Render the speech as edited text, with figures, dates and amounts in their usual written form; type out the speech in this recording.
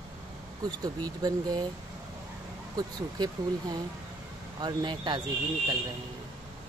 कुछ तो बीज बन गए, कुछ सूखे फूल हैं और नए ताज़े भी निकल रहे हैं।